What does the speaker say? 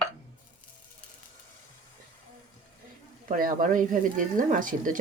পরে আবারও এইভাবে দিয়ে দিলাম। আর সিদ্ধ।